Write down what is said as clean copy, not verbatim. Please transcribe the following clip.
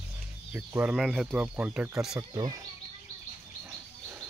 Requirement है तो आप कांटेक्ट कर सकते हो।